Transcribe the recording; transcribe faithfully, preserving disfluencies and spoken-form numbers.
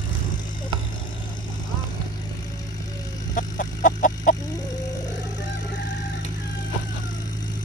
(no speech)